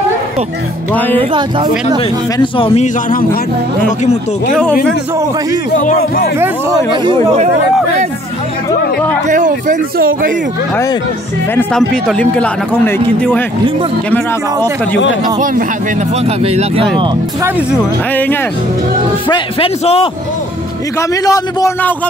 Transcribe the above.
Fans ho mi jat ham khat ka kimuto kit uvin. Fans ho kahi. Fans ho kahi. Keiho fans ho kahi. Ai, fans tampi toh lim kilahna kahung nei kit diu ahi. Camera ka off ta diu te. Na phone khat ve, na phone khat ve lak. Ai nge. Fans ho. I gam hi lo mi bol nau gam.